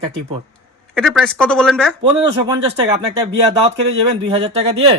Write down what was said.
একটা টিপট। এটার প্রাইস কত বলেন ভাই? 1550 টাকা। আপনি একটা বিয়া দাওয়াত খেতে যাবেন 2000 টাকা দিয়ে।